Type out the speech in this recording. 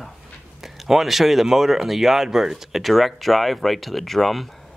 I want to show you the motor on the Yardbird. It's a direct drive right to the drum.